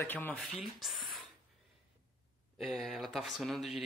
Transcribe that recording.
Aqui é uma Philips. Ela tá funcionando direitinho.